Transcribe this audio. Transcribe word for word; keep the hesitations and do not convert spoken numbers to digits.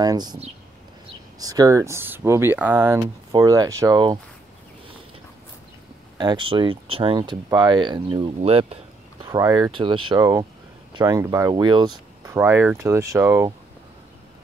Skirts will be on for that show. Actually trying to buy a new lip prior to the show, trying to buy wheels prior to the show.